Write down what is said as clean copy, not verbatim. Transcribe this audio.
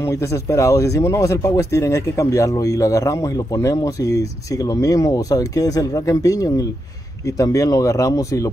Muy desesperados y decimos: "No, es el power steering, hay que cambiarlo", y lo agarramos y lo ponemos y sigue lo mismo, o sea, ¿qué es el rack and pinion? Y también lo agarramos y lo